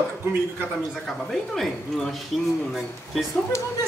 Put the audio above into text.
Comigo e com a Tamires acaba bem também. Um lanchinho, né? Vocês estão pensando.